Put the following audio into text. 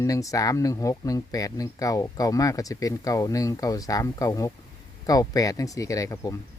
13 16 18 19 เก้ามากก็จะเป็น91 93 96 98จังสี่ก็ได้ครับผม